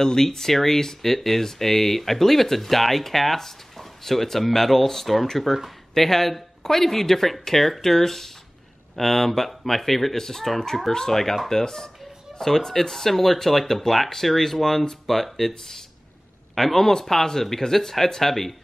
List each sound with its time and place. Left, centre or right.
0.0 s speech: centre